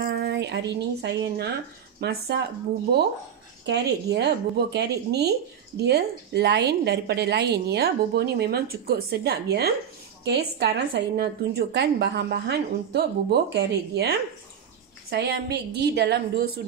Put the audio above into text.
Hai, hari ni saya nak masak bubur carrot dia. Bubur carrot ni dia lain daripada lain ya. Bubur ni memang cukup sedap ya. Okey, sekarang saya nak tunjukkan bahan-bahan untuk bubur carrot dia. Saya ambil ghee dalam 2 sudu.